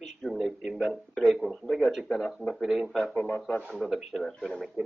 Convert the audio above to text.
Bir cümle ekleyeyim ben Frey konusunda. Gerçekten aslında Frey'in performansı hakkında da bir şeyler söylemek gerekiyor.